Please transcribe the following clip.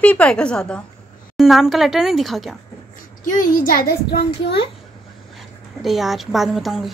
P पाएगा ज़्यादा। नाम का लेटर नहीं दिखा क्या? क्यों ये ज़्यादा स्ट्रॉन्ग क्यों है? अरे यार बाद में बताऊंगी।